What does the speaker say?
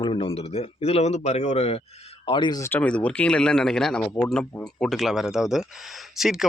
Window வந்துடுது. இதில் வந்து பாருங்கள், ஒரு ஆடியோ சிஸ்டம். இது ஒர்க்கிங்கில் இல்லைன்னு நினைக்கிறேன். நம்ம போட்டுனா போட்டுக்கலாம். வேறு ஏதாவது சீட்.